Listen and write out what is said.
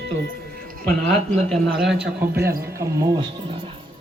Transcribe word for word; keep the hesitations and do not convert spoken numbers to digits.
पण आतनं त्या नारळाच्या खोबऱ्यासारखा मऊ असतो दादा.